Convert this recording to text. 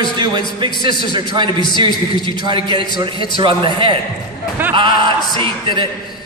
Do when big sisters are trying to be serious because you try to get it so it hits her on the head. Ah, see, did it.